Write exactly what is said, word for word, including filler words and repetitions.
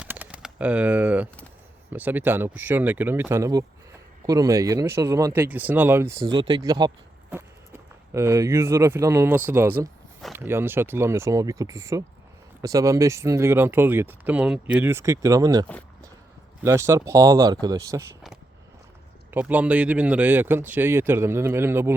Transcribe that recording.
Ee, mesela bir tane kuş, örnek veriyorum, bir tane bu kurumaya girmiş. O zaman teklisini alabilirsiniz. O tekli hap e, yüz lira falan olması lazım. Yanlış hatırlamıyorsam o bir kutusu. Mesela ben beş yüz miligram toz getirttim. Onun yedi yüz kırk lira mı ne? İlaçlar pahalı arkadaşlar. Toplamda yedi bin liraya yakın şey getirdim. Dedim elimde bulunsun.